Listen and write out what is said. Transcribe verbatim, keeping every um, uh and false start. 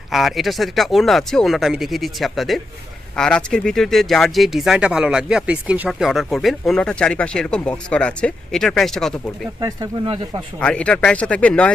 আর এটার সাথে একটা ওড়না আছে, ওড়নাটা আমি দেখিয়ে দিচ্ছি আপনাদের। আর আজকের ভিডিওতে যার যে ডিজাইনটা ভালো লাগবে আপনি স্ক্রিনশট নিয়ে অর্ডার করবেন। ওড়নাটা চারিপাশে এরকম বক্স করা আছে। এটার প্রাইসটা কত পড়বে? প্রাইস থাকবে নয় হাজার পাঁচশো। আর এটার প্রাইসটা থাকবে নয়।